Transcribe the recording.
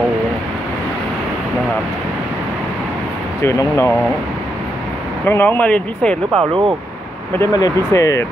ง นะครับ เจอน้องๆ น้องๆมาเรียนพิเศษหรือเปล่าลูก ไม่ได้มาเรียนพิเศษ